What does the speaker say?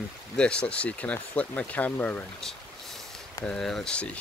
This, let's see, can I flip my camera around? Let's see.